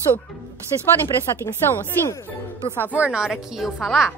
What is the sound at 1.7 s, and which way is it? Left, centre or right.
Speech, left.